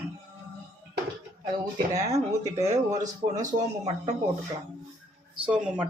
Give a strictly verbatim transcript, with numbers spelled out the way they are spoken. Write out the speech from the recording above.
அதை ஊற்றிட்டேன். ஊற்றிட்டு ஒரு ஸ்பூனு சோம்பு மட்டும் போட்டுக்கலாம். சோம்பு மட்டும்.